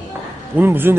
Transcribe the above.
오늘 무슨